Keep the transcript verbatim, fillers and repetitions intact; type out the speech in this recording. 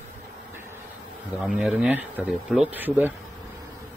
Záměrně, tady je plot všude.